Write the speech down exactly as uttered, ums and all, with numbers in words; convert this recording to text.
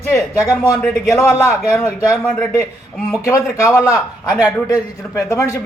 జగన్మోహన్ రెడ్డి గెలవాలా, జగన్మోహన్ రెడ్డి ముఖ్యమంత్రి కావాలా అని అడ్వర్టైజ్ ఇచ్చిన పెద్ద మనిషి.